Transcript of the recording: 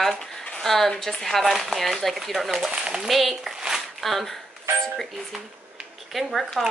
Just to have on hand, like if you don't know what to make. Super easy. Keep getting work haul.